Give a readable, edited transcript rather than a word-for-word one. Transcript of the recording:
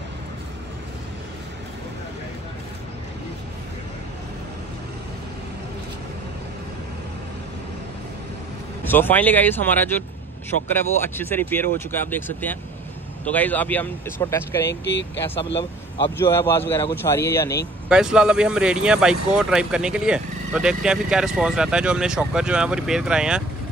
So finally guys हमारा जो shocker है वो अच्छे से रिपेयर हो चुका है, आप देख सकते हैं। तो गाइस अभी हम इसको टेस्ट करेंगे कि कैसा मतलब अब जो है आवाज़ वगैरह कुछ आ रही है या नहीं। गाइस फिलहाल अभी हम रेडी हैं बाइक को ड्राइव करने के लिए, तो देखते हैं फिर क्या रिस्पॉन्स रहता है। जो हमने शॉकर जो है वो रिपेयर कराए हैं।